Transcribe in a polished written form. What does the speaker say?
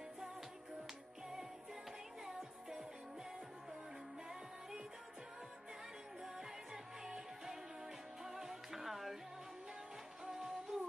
Här.